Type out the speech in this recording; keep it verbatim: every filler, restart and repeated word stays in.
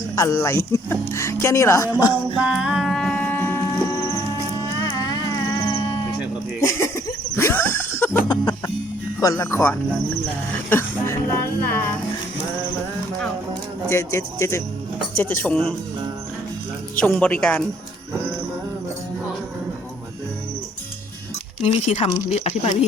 อะไร แค่นี้เหรอ มองฟ้า ไม่ใช่คนละเพลง คนละคอน ลาลา เจ๊เจ๊เจ๊จะเจ๊จะชง ชงบริการ นี่วิธีทำอธิบายวิธี